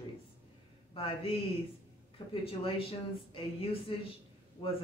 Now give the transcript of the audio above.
By these capitulations, a usage was